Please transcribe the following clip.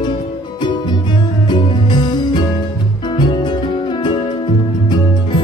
(no speech)